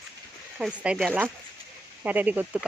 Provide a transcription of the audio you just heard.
ಕಾಣಿಸ್ತಾ ಇದೆಯಲ್ಲ, ಯಾರ್ಯಾರಿಗೆ ಗೊತ್ತು.